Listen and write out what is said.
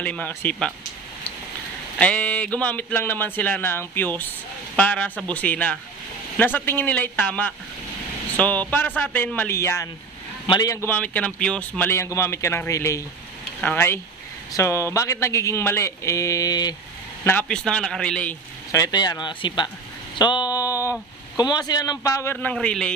Mga kasipa. Eh, gumamit lang naman sila ng fuse para sa busina. Nasa tingin nila ay tama. So, para sa atin, mali yan. Mali ang gumamit ka ng fuse, mali ang gumamit ka ng relay. Okay? So, bakit nagiging mali? Eh, naka-fuse na nga, naka-relay. So, ito yan, mga kasipa. So, kumuha sila ng power ng relay.